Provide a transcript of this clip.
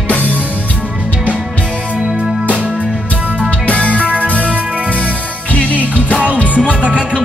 Kini ku tahu semua takkan.